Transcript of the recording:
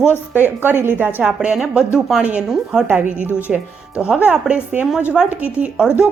Wash કરી લીધા છે આપણે અને બધું પાણી એનું હટાવી દીધું છે. તો હવે આપણે સેમ જ વાટકીથી અડધો